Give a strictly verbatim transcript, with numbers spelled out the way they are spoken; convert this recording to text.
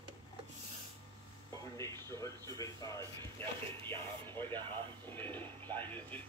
Nichts zurückzubezahlen. Ja, denn wir haben heute Abend so eine kleine Sitzung.